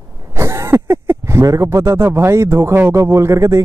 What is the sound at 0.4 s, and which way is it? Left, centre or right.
Speech, right.